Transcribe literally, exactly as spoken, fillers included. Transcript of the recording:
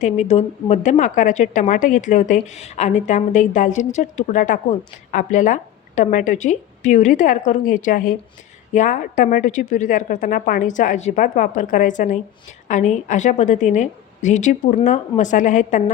ते मी दोन मध्यम आकाराचे टमाटे घेतले होते आणि त्यामध्ये एक दालचिनीचा तुकडा टाकून आपल्याला टमॅटोची प्युरी तयार करून घ्यायची आहे. या टमॅटोची प्युरी तयार करताना पाणीचा अजिबात वापर करायचा नाही आणि अशा पद्धतीने हे जी पूर्ण मसाले आहेत त्यांना.